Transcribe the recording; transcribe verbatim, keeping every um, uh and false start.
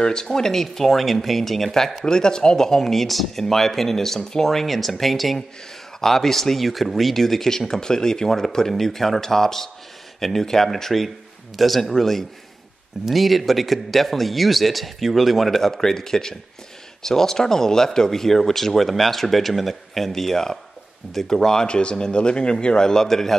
It's going to need flooring and painting. In fact, really that's all the home needs, in my opinion, is some flooring and some painting. Obviously, you could redo the kitchen completely if you wanted to put in new countertops and new cabinetry. Doesn't really need it, but it could definitely use it if you really wanted to upgrade the kitchen. So I'll start on the left over here, which is where the master bedroom and the, and the, uh, the garage is. And in the living room here, I love that it has